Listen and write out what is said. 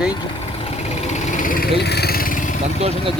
చేయించు, సంతోషంగా.